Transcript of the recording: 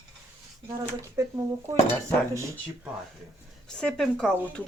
Зараз закипить молоко і Наталь, не чіпати. всипемо каву туди.